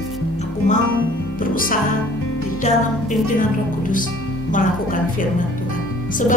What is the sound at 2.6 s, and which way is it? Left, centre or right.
Music, centre.